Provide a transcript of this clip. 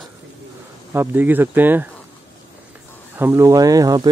आप देख ही सकते हैं हम लोग आए हैं यहाँ पे।